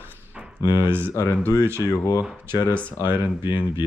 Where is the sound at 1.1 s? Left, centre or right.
Left.